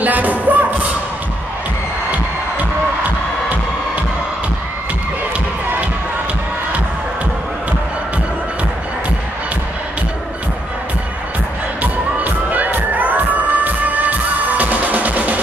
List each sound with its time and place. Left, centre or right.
0.0 s music: right
11.8 s music: right